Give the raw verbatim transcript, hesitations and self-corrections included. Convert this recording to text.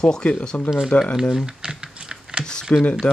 Fork it or something like that and then spin it down.